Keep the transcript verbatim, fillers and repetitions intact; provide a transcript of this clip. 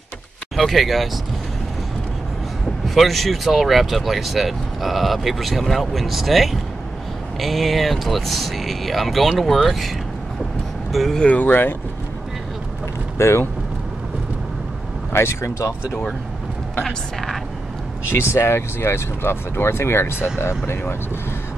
Okay, guys. Photo shoot's all wrapped up, like I said. Uh, paper's coming out Wednesday. And let's see. I'm going to work. Boo-hoo, right? Boo. Boo. Ice cream's off the door. I'm sad. She's sad because the ice cream's off the door. I think we already said that, but anyways.